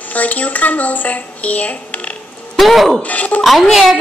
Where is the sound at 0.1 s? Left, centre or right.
Left.